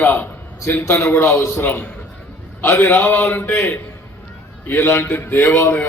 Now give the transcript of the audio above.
చింతన కూడా అవసరం. అది రావాలంటే ఇలాంటి దేవాలయం.